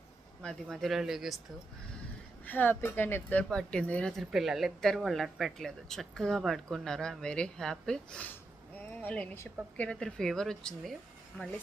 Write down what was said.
మధ్య మధ్యలో లెగిస్తూ హ్యాపీగా నిద్ర పట్టింది. రాత్రి పిల్లలు ఇద్దరు అల్లరి పెట్టలేదు, చక్కగా పడుకున్నారు. I'm very happy. Lenisha పప్పుకి రాత్రి ఫీవర్ వచ్చింది, మళ్ళీ.